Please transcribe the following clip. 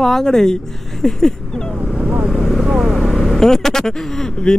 വാങ്ങടേ.